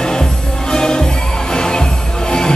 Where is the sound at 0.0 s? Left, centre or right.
Left.